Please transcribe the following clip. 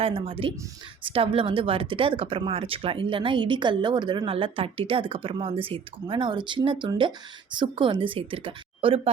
இந்த மாதிரி ஸ்டவ்வில் வந்து வறுத்துட்டு அதுக்கப்புறமா அரைச்சிக்கலாம். இல்லைன்னா இடிக்கல்லில் ஒரு தடவை நல்லா தட்டிட்டு அதுக்கப்புறமா வந்து சேர்த்துக்கோங்க. நான் ஒரு சின்ன துண்டு சுக்கு வந்து சேர்த்துருக்கேன். ஒரு